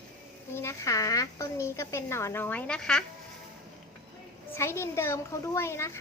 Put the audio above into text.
นี่นะคะ ต้นนี้ก็เป็นหน่อน้อยนะคะ ใช้ดินเดิมเขาด้วยนะคะ